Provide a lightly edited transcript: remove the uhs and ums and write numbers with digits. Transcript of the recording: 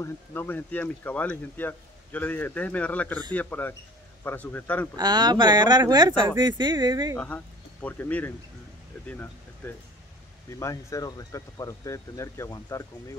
No me sentía en mis cabales, sentía, yo le dije, déjeme agarrar la carretilla para sujetarme. Porque para agarrar fuerza, sí. Ajá, porque miren, Dina, mi más sincero respeto para usted tener que aguantar conmigo.